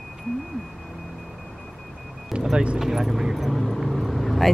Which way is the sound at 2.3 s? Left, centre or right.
Centre.